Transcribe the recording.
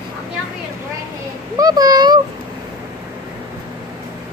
Boo-boo.